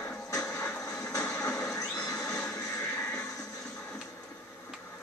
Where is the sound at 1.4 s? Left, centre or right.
Centre.